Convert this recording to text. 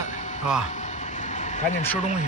是吧？赶紧吃东西。